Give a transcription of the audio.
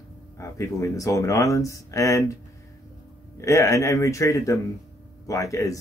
people in the Solomon Islands, and yeah, and we treated them like as